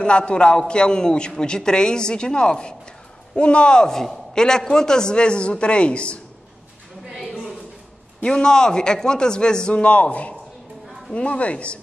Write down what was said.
Natural que é um múltiplo de 3 e de 9. O 9, ele é quantas vezes o 3? 3. E o 9 é quantas vezes o 9? Uma vez.